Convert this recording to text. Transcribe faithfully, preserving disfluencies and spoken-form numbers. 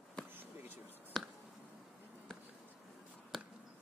Şöyle geçebilirsiniz.